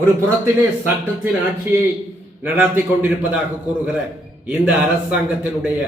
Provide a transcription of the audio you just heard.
ஒரு புறத்திலே சட்டத்தின் ஆட்சியை நடாத்தி கொண்டிருப்பதாக கூறுகிற இந்த அரசாங்கத்தினுடைய